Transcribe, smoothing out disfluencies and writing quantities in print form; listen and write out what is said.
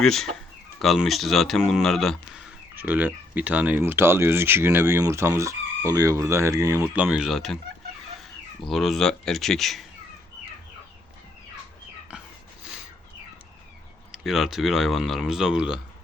Bir kalmıştı zaten bunlar da. Şöyle bir tane yumurta alıyoruz. 2 güne bir yumurtamız oluyor burada. Her gün yumurtlamıyor zaten. Bu horoz da erkek. 1+1 hayvanlarımız da burada.